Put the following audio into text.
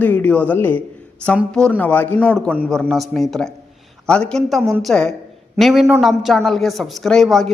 ವಿಡಿಯೋದಲ್ಲಿ ಸಂಪೂರ್ಣವಾಗಿ ನೋಡ್ಕೊಂಡು ಬರೋಣ ಸ್ನೇಹಿತರೆ. ಅದಕ್ಕಿಂತ ಮುಂಚೆ ನೀವಿನ್ನೂ ನಮ್ಮ ಚಾನಲ್ಗೆ ಸಬ್ಸ್ಕ್ರೈಬ್ ಆಗಿಲ್ಲ.